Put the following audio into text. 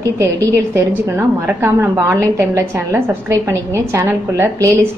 Details தெரிஞ்சுக்கணும்னா மறக்காமல் நம்ம ஆன்லைன் டைம்ல சேனலை சப்ஸ்கிரைப் பண்ணிக்கோங்க. சேனலுக்குள்ள பிளேலிஸ்ட்.